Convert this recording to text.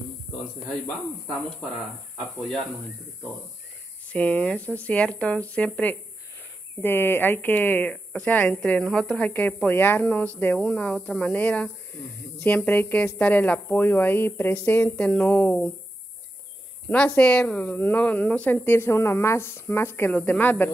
Entonces ahí vamos, estamos para apoyarnos entre todos. Sí, eso es cierto. Siempre hay que, o sea, entre nosotros hay que apoyarnos de una u otra manera. Siempre hay que estar el apoyo ahí presente, no sentirse uno más que los demás, ¿verdad?